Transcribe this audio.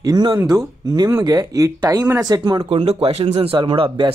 ಇನ್ನೊಂದು, ನಿಮಗೆ ಈ ಟೈಮನ್ನ ಸೆಟ್ ಮಾಡಿಕೊಂಡು ಕ್ವೆಶನ್ಸನ್ನು ಸಾಲ್ವ್ ಮಾಡೋ ಅಭ್ಯಾಸ.